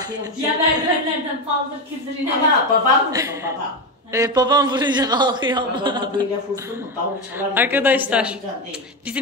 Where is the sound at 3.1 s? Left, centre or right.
Centre.